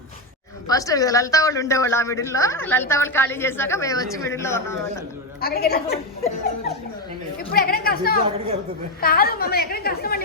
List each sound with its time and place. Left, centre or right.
0.7 s a woman's voice: centre
5.4 s a woman's voice: left
7.5 s a woman's voice: left